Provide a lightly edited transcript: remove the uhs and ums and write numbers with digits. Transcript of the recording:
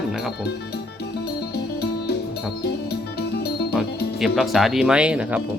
นะครับผม นะครับ ว่าเก็บรักษาดีไหมนะครับผม